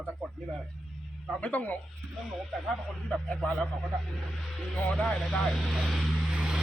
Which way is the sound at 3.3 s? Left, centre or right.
Centre.